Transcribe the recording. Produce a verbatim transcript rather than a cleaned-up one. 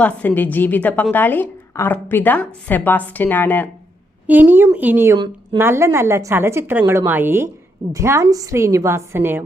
വാസന്റെ ജീവിത പങ്കാളി അർപ്പിത സെബാസ്റ്റ്യനാണ്. ഇനിയും ഇനിയും നല്ല നല്ല ചലച്ചിത്രങ്ങളുമായി ധ്യാൻ ശ്രീനിവാസന്.